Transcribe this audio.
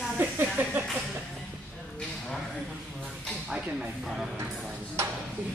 I can make fun of him.